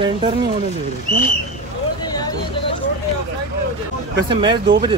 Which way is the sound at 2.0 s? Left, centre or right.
Centre.